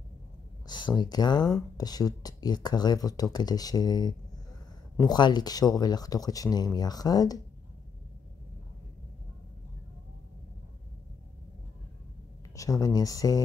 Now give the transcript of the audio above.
סריגה, פשוט יקרב אותו כדי שנוכל לקשור ולחתוך את שניהם יחד. עכשיו אני אעשה